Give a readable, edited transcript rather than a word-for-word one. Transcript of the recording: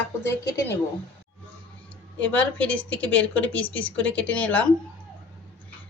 চাকু দিয়ে কেটে নেব। এবার ফ্রিজ থেকে বের করে পিস পিস করে কেটে নিলাম।